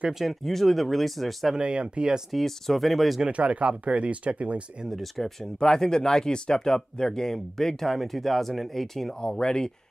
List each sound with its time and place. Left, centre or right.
0.2 s speech: centre
1.6 s speech: right
2.3 s speech: centre
3.3 s speech: right
5.6 s speech: centre
9.2 s speech: centre